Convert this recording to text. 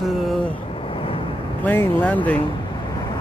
Plane landing.